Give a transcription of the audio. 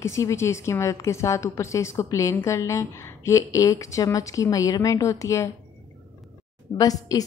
किसी भी चीज़ की मदद के साथ ऊपर से इसको प्लेन कर लें। ये एक चम्मच की मेजरमेंट होती है। बस इस।